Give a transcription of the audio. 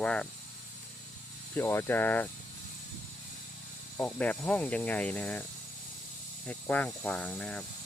ว่า พี่อ๋อจะ ออกแบบห้องยังไงนะฮะ ให้กว้างขวางนะครับ